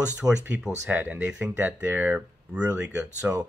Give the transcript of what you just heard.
Goes towards people's head and they think that they're really good. So